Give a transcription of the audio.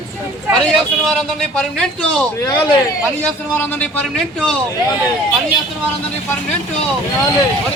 పని చేస్తున్న వారందరినీ పర్మనెంట్, పని చేస్తున్న వారందరినీ పర్మనెంట్, పని చేస్తున్న వారందరినీ పర్మనెంట్.